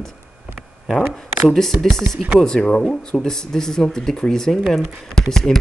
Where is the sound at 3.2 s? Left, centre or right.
Centre.